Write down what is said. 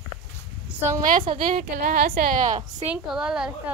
Son mesas, dice que las hace a $5 cada.